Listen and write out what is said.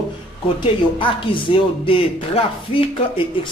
kote yo akize yo de trafik e.